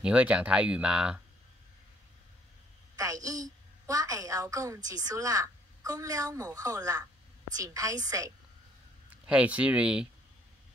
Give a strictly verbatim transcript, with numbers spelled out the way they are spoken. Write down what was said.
你会讲台语吗？台语，我会晓讲一丝仔，讲了无好啦，真歹势。 Hey Siri。